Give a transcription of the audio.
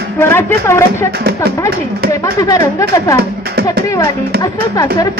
स्वराज्य संरक्षक संभाजी, प्रेमा तुझा रंग कसा, छत्रीवाली, असं सासर.